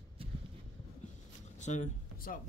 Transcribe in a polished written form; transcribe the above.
So, what's up?